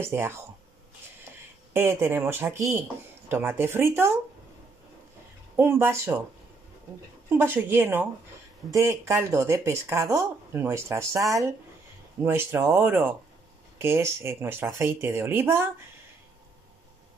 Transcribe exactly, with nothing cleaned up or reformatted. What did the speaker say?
De ajo. Eh, tenemos aquí tomate frito, un vaso, un vaso lleno de caldo de pescado, nuestra sal, nuestro oro, que es eh, nuestro aceite de oliva.